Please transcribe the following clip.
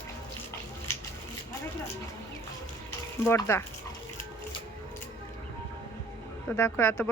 বর্দা। তো দেখো এত।